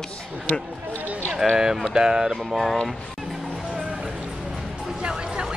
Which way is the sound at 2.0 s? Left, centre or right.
Centre.